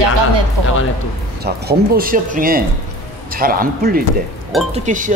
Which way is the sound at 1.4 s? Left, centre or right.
Right.